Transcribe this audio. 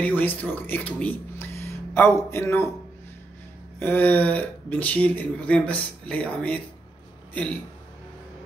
Ovariohysterectomy، أو انه بنشيل المبيضين بس اللي هي عملية.